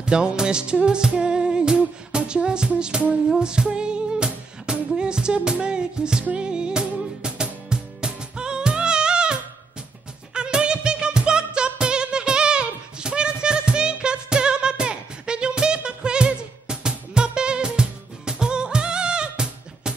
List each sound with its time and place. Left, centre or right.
0.0 s music: centre
3.3 s female singing: centre
4.9 s music: centre